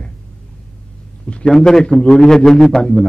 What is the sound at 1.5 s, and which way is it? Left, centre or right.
A man's voice, centre.